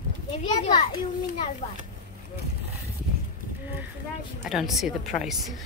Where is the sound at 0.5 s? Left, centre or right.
Centre.